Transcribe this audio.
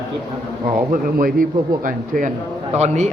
คิดครับ อ๋อ พวกนักมวยที่พวกกันช่วยกัน ตอนนี้